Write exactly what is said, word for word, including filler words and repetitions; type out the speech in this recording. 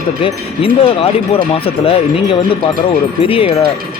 இந்த ஆடிப்பூர மாதத்தில் நீங்கள் வந்து பார்க்குற ஒரு பெரிய இட.